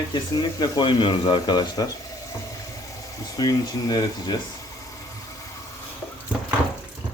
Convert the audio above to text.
Kesinlikle koymuyoruz arkadaşlar. Bir suyun içinde eriteceğiz.